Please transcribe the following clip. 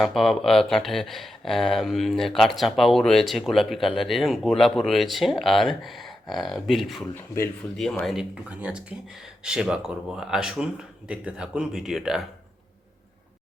কাঠ চাঁপাও রয়েছে গোলাপি কালারের, গোলাপও রয়েছে, আর বেলফুল দিয়ে মায়ের একটুখানি আজকে সেবা করব। আসুন দেখতে থাকুন ভিডিওটা।